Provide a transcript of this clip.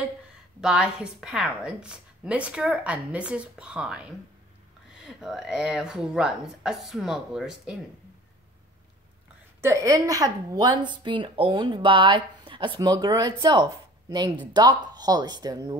By his parents, Mr. and Mrs. Pine, who runs a smuggler's inn. The inn had once been owned by a smuggler itself, named Doc Holliston.